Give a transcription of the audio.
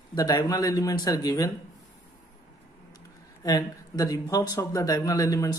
The diagonal elements are given and the reverse of the diagonal elements.